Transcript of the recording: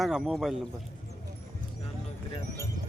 सांगा mobile number. 9673.